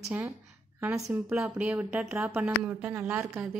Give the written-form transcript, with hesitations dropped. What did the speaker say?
ஆனால் சிம்பிளாக அப்படியே விட்டால், ட்ரா பண்ணாமல் விட்டால் நல்லா இருக்காது.